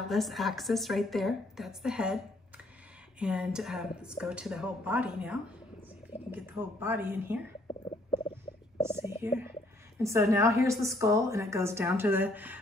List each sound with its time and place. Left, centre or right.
0.1 s a woman's voice: centre
3.2 s a woman's voice: centre
8.8 s a woman's voice: centre